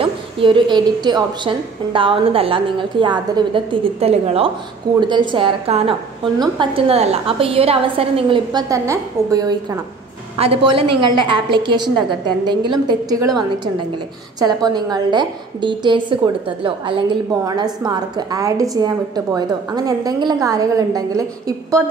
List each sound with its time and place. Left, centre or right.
0.0 s a woman's voice: right
10.7 s a woman's voice: right
11.0 s a woman's voice: right
14.4 s a woman's voice: centre